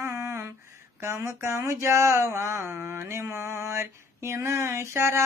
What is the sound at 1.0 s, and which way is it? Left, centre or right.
Mantra, right.